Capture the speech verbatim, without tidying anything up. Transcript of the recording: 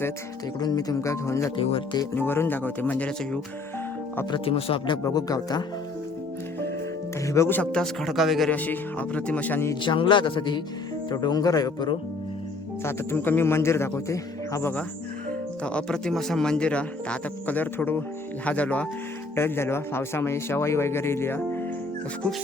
तर इकडून मी तुमका घेऊन जाते वरती आणि वरून दाखवते मंदिराचा व्ह्यू. अप्रतिम असो आपल्याक बघूक गावता. तर हे बघू शकतास खडका वगैरे अशी अप्रतिम अशी आणि जंगलात असं ती तो डोंगर आहे परो. तर आता तुमका मी मंदिर दाखवते. हा बघा, तर अप्रतिम असा मंदिर हा. तर आता कलर थोडं हा झालो हा, डल झालो हा, पावसामुळे शेवाई वगैरे इली हा. तर खूप.